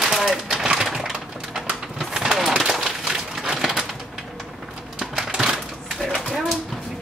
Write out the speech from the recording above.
But still. There we go.